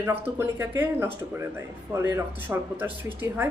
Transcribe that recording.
রক্তকণিকাকে নষ্ট করে দেয়, ফলে রক্ত স্বল্পতার সৃষ্টি হয়।